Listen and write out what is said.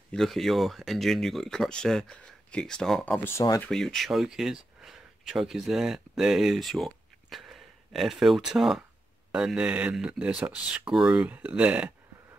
You look at your engine, you've got your clutch there, kickstart, other side where your choke is. Choke is there. There is your air filter, and then there's that screw there.